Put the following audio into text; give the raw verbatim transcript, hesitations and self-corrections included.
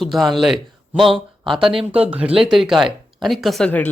सुद्धा आणलंय. मग आता नेमकं घडलंय तरी काय आणि कसं घडलंय?